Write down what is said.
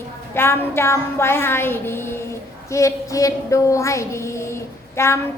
จำจำไว้ให้ดี คิดคิดดูให้ดี จำ